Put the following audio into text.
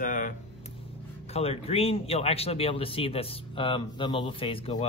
Colored green, you'll actually be able to see this the mobile phase go